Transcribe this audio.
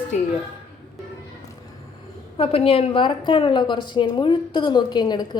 ചെയ്യുക. അപ്പം ഞാൻ വറക്കാനുള്ള കുറച്ച് ഞാൻ മുഴുത്തത് നോക്കി അങ്ങ് എടുക്കുക.